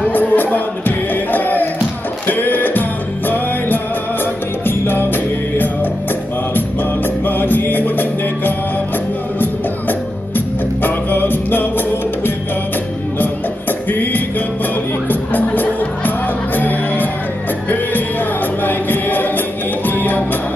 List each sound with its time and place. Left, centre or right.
0.1 s music: left
7.2 s music: left
13.8 s music: left
18.6 s music: left